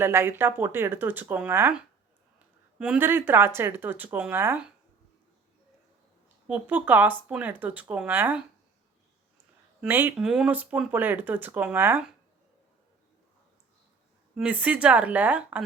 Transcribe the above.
லைட்டாக போட்டு எடுத்து வச்சுக்கோங்க. முந்திரி திராட்சை எடுத்து வச்சுக்கோங்க. உப்பு 1/4 ஸ்பூன் எடுத்து வச்சுக்கோங்க. நெய் 3 ஸ்பூன் போல் எடுத்து வச்சுக்கோங்க. மிக்ஸி ஜாரில்.